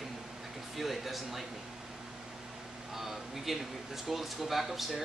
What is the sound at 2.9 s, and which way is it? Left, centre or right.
Speech, centre.